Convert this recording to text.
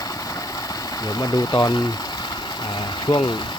เดี๋ยวมาดูตอน ช่วง